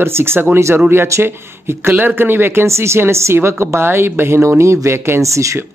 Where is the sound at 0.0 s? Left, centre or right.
Right.